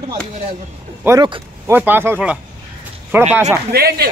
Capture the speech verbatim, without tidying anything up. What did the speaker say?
ओए रुक, ओए पास आओ, थोड़ा थोड़ा पास आ।